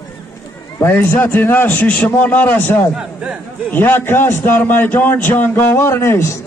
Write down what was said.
Ба иззати нафси шумо нарасад. Як кас дар майдон ҷанговар нест.